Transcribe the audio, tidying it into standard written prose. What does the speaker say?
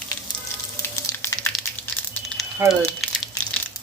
हळद.